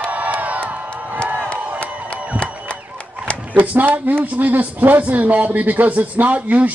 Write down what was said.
It's not usually this pleasant in Albany because it's not usually.